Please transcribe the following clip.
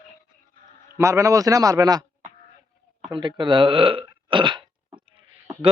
মারবে না বলছি না, মারবে না। তুমি ঠিক করে দাও।